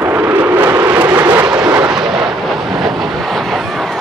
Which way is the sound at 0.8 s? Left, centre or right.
Right.